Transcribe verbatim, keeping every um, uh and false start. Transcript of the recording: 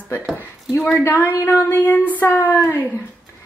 But you are dying on the inside.